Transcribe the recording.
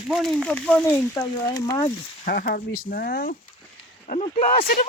Good morning, good morning. Tayo ay mag-harvest ng anong klase?